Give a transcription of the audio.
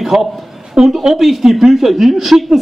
Hab und ob ich die Bücher hinschicken